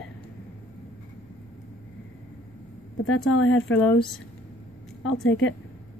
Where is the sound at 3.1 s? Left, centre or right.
Left.